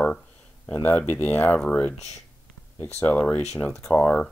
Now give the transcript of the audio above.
And that would be the average acceleration of the car.